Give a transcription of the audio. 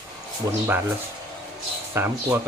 บนบาทแล้ว สามกัว